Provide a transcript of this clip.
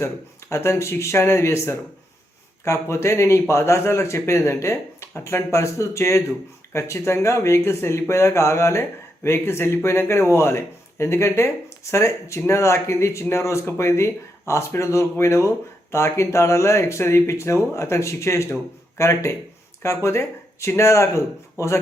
అతనికి శిక్ష అనేది వేస్తారు. కాకపోతే నేను ఈ పాదచారులకు చెప్పేది ఏంటంటే అట్లాంటి పరిస్థితులు చేయొద్దు. ఖచ్చితంగా వెహికల్స్ వెళ్ళిపోయేదాకా ఆగాలి, వెహికల్స్ వెళ్ళిపోయినాకనే పోవాలి. ఎందుకంటే సరే చిన్న తాకింది, చిన్న రోసుకుపోయింది, హాస్పిటల్ దొరికిపోయినావు, తాకిన తాడాలో ఎక్స్రే తీపించినావు, అతనికి శిక్ష చేసినావు, కరెక్టే. కాకపోతే చిన్న తాకదు ఒకసారి.